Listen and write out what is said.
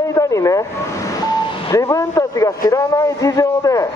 間にね、自分たちが知らない事情で。